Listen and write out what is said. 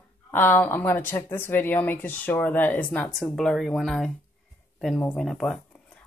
I'm going to check this video, making sure that it's not too blurry when I've been moving it. But